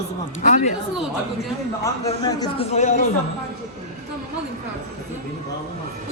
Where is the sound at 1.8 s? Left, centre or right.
Centre.